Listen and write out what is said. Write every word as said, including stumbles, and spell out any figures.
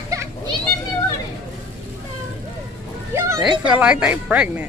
They feel like they pregnant.